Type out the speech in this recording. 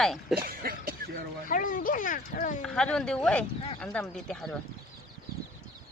हळून दे ना, हळून. हलवून देऊ वय, आणि दम देते हलवून.